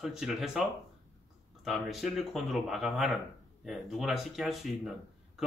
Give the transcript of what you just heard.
설치를 해서 그 다음에 실리콘으로 마감하는, 누구나 쉽게 할 수 있는.